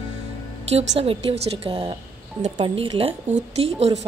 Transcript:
க்யூப்ஸாக வெட்டி வச்சுருக்க இந்த பன்னீரில் ஊற்றி ஒரு